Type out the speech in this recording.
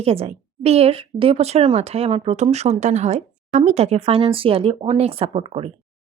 থেকে যাই। বিয়ের 2 বছরের মাথায় আমার প্রথম সন্তান হয়। আমি তাকে ফাইন্যান্সিয়ালি অনেক সাপোর্ট করি।